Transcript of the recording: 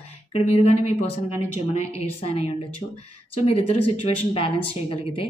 ఇక్కడ మీరు కానీ మీ పర్సన్ కానీ Gemini air sign అయి ఉండొచ్చు. సో మీరిద్దరు సిచ్యువేషన్ బ్యాలెన్స్ చేయగలిగితే.